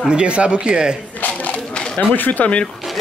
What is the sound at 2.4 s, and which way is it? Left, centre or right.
Speech, left.